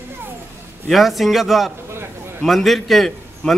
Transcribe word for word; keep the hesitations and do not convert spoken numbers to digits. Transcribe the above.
यह सिंहद्वार मंदिर के।